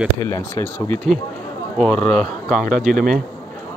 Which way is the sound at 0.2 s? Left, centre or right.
Left.